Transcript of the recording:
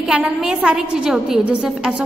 Canal में ये सारी चीजें होती है, जैसे।